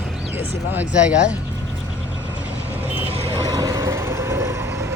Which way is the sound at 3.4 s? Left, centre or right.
Centre.